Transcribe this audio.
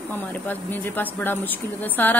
हमारे पास, मेरे पास बड़ा मुश्किल होता है सारा।